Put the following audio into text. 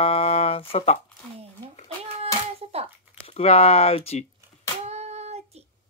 外。せーの、鬼は外。福は内。福は内。